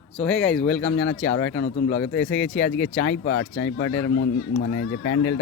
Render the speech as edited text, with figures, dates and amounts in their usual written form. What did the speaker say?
So hey guys, welcome জানাচ্ছি আরও একটা নতুন ব্লগে। তো এসে গেছি আজকে চাঁইপাটের মানে যে প্যান্ডেলটা।